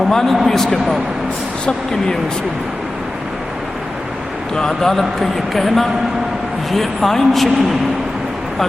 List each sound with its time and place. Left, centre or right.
0.1 s a man's voice: centre
4.5 s speech: centre